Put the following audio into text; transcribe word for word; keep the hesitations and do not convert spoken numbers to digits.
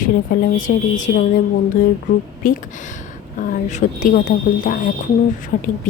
সেরে ফেলা হয়েছে। আর এই ছিল আমাদের বন্ধুদের গ্রুপ পিক। আর সত্যি কথা বলতে এখনও সঠিক।